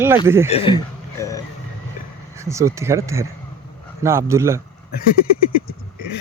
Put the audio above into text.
লাগতেছে সত্যিকার না আব্দুল্লাহ।